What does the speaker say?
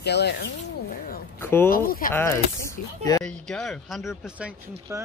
Yellow. Oh, wow. Cool I'll look out for those. As. Thank you. Yeah. There you go. 100% confirmed.